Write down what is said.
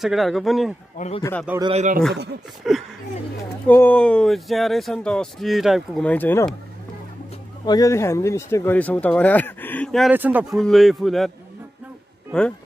केटाहरूको पनि। अर्को केटा दौडेर आइरहेको छ। ओ त्यहाँ रहेछ नि त असली टाइपको घुमाइ चाहिँ होइन। अघि अलिक हामीले मिस्टेक गरेछौँ त गरेर यहाँ रहेछ नि त फुलै फुल यार। होइन।